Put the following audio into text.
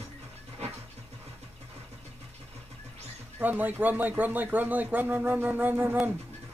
Run, Link, run, Link, run, Link, run, Link, run, run, run, run, run, run, run.